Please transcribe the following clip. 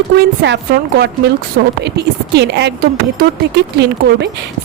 Queen saffron goat milk soap, এটি skin একদম ভেতর থেকে ক্লিন করবে।